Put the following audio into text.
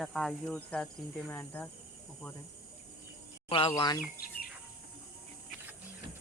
কাগজি উঠছে আর তিনটে ম্যাডাস উপরে। পড়া বানি।